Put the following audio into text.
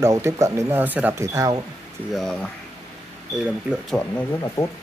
Đầu tiếp cận đến xe đạp thể thao thì đây là một cái lựa chọn nó rất là tốt.